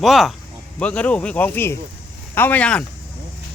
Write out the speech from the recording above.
บ่เบิ่งกันดูมีของฟรี เอามายังอัน